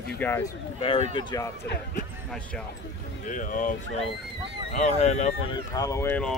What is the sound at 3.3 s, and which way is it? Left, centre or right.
Speech, left.